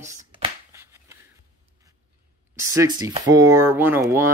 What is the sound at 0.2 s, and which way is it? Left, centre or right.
Shuffling cards, centre.